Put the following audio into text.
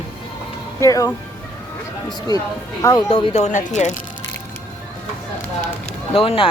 Here, oh. Biscuit. Oh, Doughy donut here. Donut.